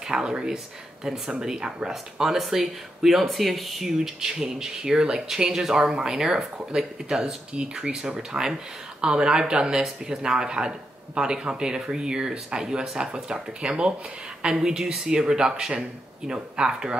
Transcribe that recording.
Calories than somebody at rest. Honestly, we don't see a huge change here. Like, changes are minor, of course, like it does decrease over time. And I've done this because now I've had BodyComp data for years at USF with Dr. Campbell, and we do see a reduction, you know, after